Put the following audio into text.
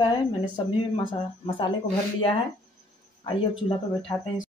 है। मैंने सभी मसाले को भर लिया है। आइए अब चूल्हा पर बैठाते हैं।